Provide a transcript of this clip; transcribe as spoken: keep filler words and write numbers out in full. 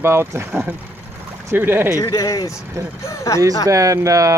About two days. Two days. He's been uh,